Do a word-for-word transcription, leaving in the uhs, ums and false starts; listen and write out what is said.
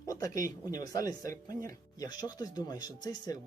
От такий універсальний сир панір. Якщо хтось думає, що цей сир